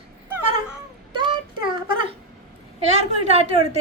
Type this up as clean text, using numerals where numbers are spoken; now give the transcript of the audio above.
പറ, ടാറ്റ പറ. എല്ലാവർക്കും ഒരു ടാറ്റ കൊടുത്തേ.